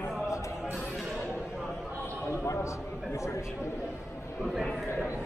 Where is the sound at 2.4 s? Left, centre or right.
Left.